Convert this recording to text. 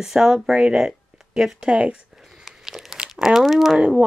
Celebrate It gift tags. I only wanted